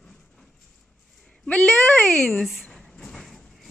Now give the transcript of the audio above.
Balloons.